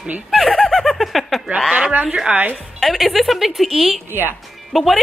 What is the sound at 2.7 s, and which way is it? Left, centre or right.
A woman's voice, centre.